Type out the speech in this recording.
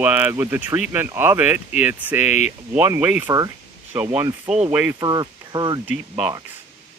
With the treatment of it, it's a one wafer, so one full wafer per deep box.